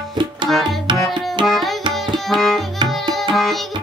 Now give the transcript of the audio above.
Waheguru Waheguru Waheguru.